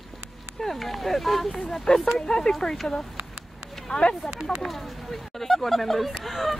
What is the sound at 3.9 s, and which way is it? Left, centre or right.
Speech, left.